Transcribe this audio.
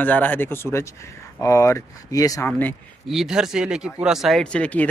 नज़ारा है, देखो सूरज। और ये सामने इधर से लेके पूरा साइड से लेके।